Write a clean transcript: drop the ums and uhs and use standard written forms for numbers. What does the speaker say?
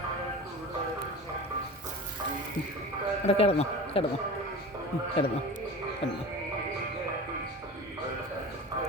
അവിടെ കിടന്നോ, കിടന്നോ, കിടന്നോ, കിടന്നോ.